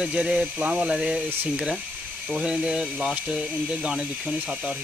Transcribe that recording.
जेह्ड़े पलांवाला दे सिंगर ऐ, तुसें इं'दे लास्ट इं'दे गाने दिक्खे होने 7-8।